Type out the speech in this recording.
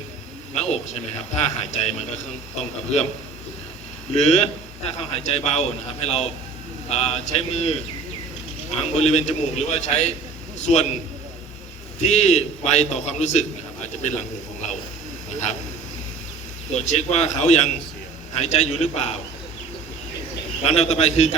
หน้าอกใช่ไหมครับ ถ้าหายใจมันก็ต้องกระเพื่อม หรือถ้าเขาหายใจเบานะครับ ให้เรา ใช้มือ อังบริเวณจมูก หรือว่าใช้ส่วน ที่ไวต่อความรู้สึกนะครับ อาจจะเป็นหลังหูของเรานะครับ ตรวจเช็คว่าเขายังหายใจอยู่หรือเปล่า ลำดับต่อไปคือ